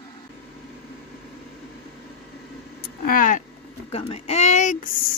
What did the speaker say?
Alright, I've got my eggs.